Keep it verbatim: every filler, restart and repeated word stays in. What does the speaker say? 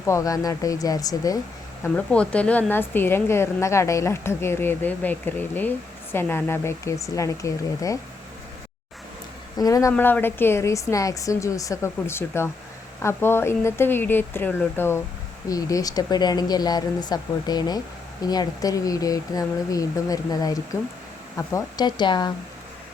പോകാമെന്നാട്ടോ വിചാരിച്ചത്. നമ്മൾ പോത്തുകല്ല് വന്നാൽ സ്ഥിരം കയറുന്ന കടയിലാട്ടോ കയറിയത്, ബേക്കറിയിൽ, സെനാന ബേക്കേഴ്സിലാണ് കയറിയത്. അങ്ങനെ നമ്മളവിടെ കയറി സ്നാക്സും ജ്യൂസൊക്കെ കുടിച്ചിട്ടോ. അപ്പോൾ ഇന്നത്തെ വീഡിയോ ഇത്രയേ ഉള്ളൂ കേട്ടോ. വീഡിയോ ഇഷ്ടപ്പെടുകയാണെങ്കിൽ എല്ലാവരും ഒന്ന് സപ്പോർട്ട് ചെയ്യണേ. ഇനി അടുത്തൊരു വീഡിയോ ആയിട്ട് നമ്മൾ വീണ്ടും വരുന്നതായിരിക്കും. അപ്പോൾ ടാറ്റാ.